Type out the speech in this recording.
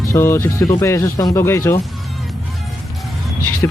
So 62 pesos lang to guys, oh.